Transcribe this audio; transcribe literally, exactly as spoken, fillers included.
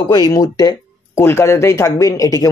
এই মুহূর্তে কলকাতাতেই থাকবেন। এটিকে।